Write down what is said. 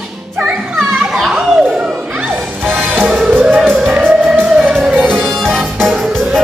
Turn black! Ow! Ow!